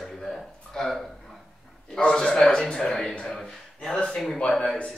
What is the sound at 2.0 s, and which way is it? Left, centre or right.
Speech, centre.